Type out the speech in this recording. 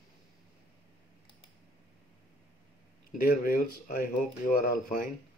Dear viewers, I hope you are all fine.